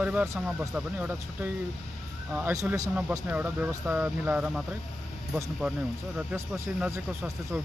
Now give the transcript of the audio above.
परिवारसँग बस्दा पनि एउटा छुट्टै आइसोलेसनमा बस्ने एउटा व्यवस्था मिलाएर मात्रै बस्नुपर्ने हुन्छ र त्यसपछि नजिकको स्वास्थ्य चौकी।